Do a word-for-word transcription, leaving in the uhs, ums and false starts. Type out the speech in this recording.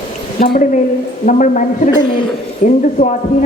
നമ്മുടെ മേൽ, നമ്മൾ മനുഷ്യരുടെ മേൽ എന്ത് സ്വാധീനം.